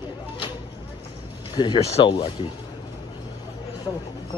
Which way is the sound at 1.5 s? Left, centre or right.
Centre.